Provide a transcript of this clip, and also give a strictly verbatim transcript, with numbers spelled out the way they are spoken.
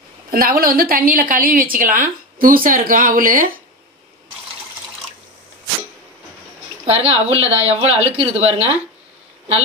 அந்த அவலை வந்து தண்ணியில் கழுவி வச்சுக்கலாம். தூசாக இருக்கும் அவல். பாருங்க, அவலில் தான் எவ்வளோ அழுக்கு இருக்குது பாருங்க. நல்லா.